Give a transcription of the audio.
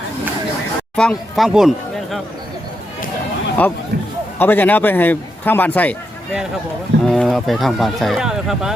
ฟังพุ่น แม่นครับ เอาไปจากไหนเอาไปให้ทางบ้านใส่ แม่นครับผม เออเอาไปทางบ้านใส่ ยาวเลยครับ